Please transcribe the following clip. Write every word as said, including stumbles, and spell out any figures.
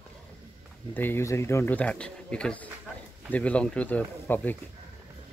They usually don't do that because they belong to the public.